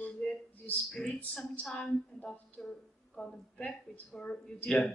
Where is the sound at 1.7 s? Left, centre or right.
Centre.